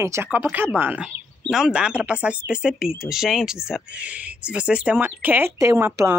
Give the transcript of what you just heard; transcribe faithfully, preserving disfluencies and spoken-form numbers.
Gente, a Copacabana. Não dá pra passar despercebido. Gente do céu, se vocês têm uma, quer ter uma planta,